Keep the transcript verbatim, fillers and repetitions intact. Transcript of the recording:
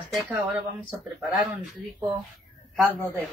Azteca, ahora vamos a preparar un rico caldo de